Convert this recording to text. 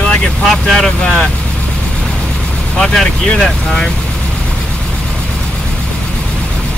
Like it popped out of gear that time.